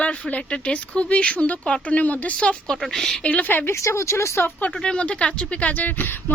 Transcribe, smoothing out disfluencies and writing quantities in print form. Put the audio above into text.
Colourful একটা dress, খুবই সুন্দর কটনের মধ্যে, সফট কটন। এগুলো ফ্যাব্রিক্সটা হচ্ছিল সফট কটনের মধ্যে, কারচুপি কাজের।